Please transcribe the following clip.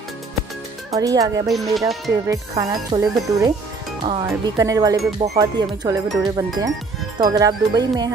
और ये आ गया भाई मेरा फेवरेट खाना, छोले भटूरे। और बीकानेर वाले पे बहुत ही हमें छोले भटूरे बनते हैं। तो अगर आप दुबई में हैं।